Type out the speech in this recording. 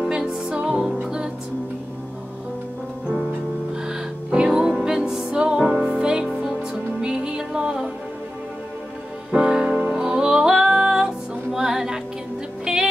Been so good to me, Lord. You've been so faithful to me, Lord. Oh, someone I can depend.